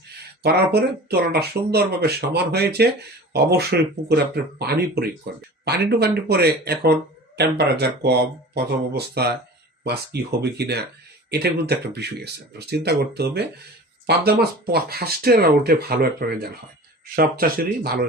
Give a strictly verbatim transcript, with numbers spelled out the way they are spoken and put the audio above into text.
করার পরে তলাটা সুন্দরভাবে সমান হয়েছে। অবশ্যই পুকুরে আপনি পানি প্রয়োগ করবেন। পানি ঢোকানোর পরে এখন টেম্পারেচার কম, প্রথম অবস্থায় মাছ কি হবে কিনা এটা কিন্তু একটা বিষয় আছে, আপনার চিন্তা করতে হবে। পাবদা মাছ ফার্স্টের রাউন্ডে ভালো একটা রেজাল্ট হয়, সব চাষেরই ভালো।